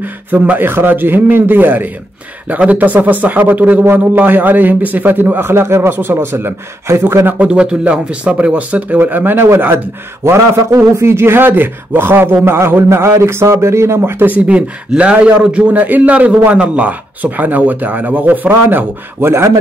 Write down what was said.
ثم إخراجهم من ديارهم. لقد اتصف الصحابة رضوان الله عليهم بصفات وأخلاق الرسول صلى الله عليه وسلم، حيث كان قدوة لهم في الصبر والصدق والأمانة والعدل، ورافقوه في جهاده وخاضوا معه المعارك صابرين محتسبين لا يرجون إلا رضوان الله سبحانه وتعالى وغفرانه والعمل.